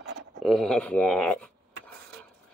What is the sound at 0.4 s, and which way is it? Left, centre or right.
Speech, centre.